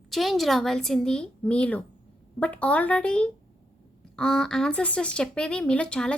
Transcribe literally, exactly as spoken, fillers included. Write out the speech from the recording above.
Change రావాల్సింది మీలో, but already ancestors చెప్పేది మీలో చాలా.